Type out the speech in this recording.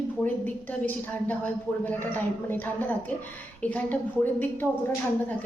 ভোরের দিকটা বেশি ঠান্ডা হয়, ভোরবেলাটা টাইম মানে ঠান্ডা থাকে, এখানটা ভোরের দিকটা অতটা ঠান্ডা থাকে।